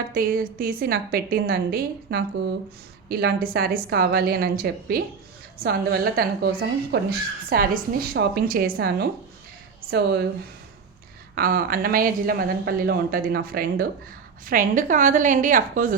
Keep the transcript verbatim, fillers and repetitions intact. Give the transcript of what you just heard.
తీ తీసి నాకు పెట్టిందండి, నాకు ఇలాంటి శారీస్ కావాలి అని అని చెప్పి. సో అందువల్ల తన కోసం కొన్ని శారీస్ని షాపింగ్ చేశాను. సో అన్నమయ్య జిల్లా మదనపల్లిలో ఉంటుంది నా ఫ్రెండ్. ఫ్రెండ్ కాదులేండి, అఫ్కోర్స్.